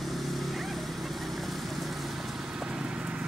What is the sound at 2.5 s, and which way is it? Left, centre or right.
Vehicle, centre.